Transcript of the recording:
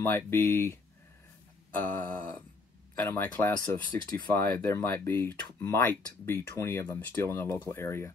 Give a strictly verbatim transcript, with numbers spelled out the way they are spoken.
Might be, uh, out of my class of sixty-five, there might be might be twenty of them still in the local area.